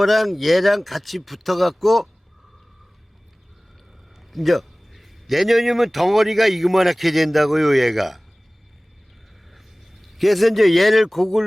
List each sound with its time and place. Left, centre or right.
0.0 s a man's voice: centre
4.3 s a man's voice: centre
9.5 s a man's voice: centre